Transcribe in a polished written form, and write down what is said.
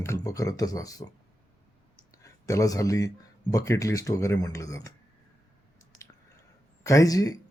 संकल्प करतच असतो. त्यालाच हल्ली बकेट लिस्ट वगैरे म्हटलं जातं. काही जी.